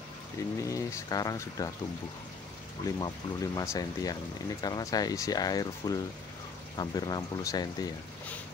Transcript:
Ini sekarang sudah tumbuh 55 sentian. Ini karena saya isi air full hampir 60 cm ya.